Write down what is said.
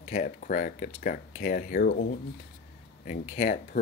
Cat crack. It's got cat heroin and cat.